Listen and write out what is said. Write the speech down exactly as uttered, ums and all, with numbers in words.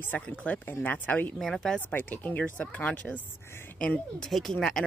Second clip, and that's how you manifest, by taking your subconscious and taking that energy.